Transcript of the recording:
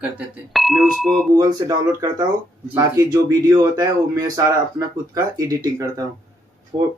करते थे? मैं उसको गूगल से डाउनलोड करता हूँ। बाकी जो वीडियो होता है वो मैं सारा अपना खुद का एडिटिंग करता हूँ।